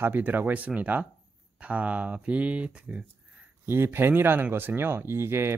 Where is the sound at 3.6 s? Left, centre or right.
Right.